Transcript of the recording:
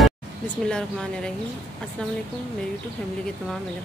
बिस्मिल्लाहिर्रहमानिर्रहीम। अस्सलाम वालेकुम मेरी यूट्यूब फैमिली के तमाम।